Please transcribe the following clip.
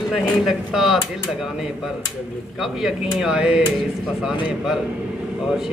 नहीं लगता दिल लगाने पर, कब यकीन आए इस फसाने पर। और।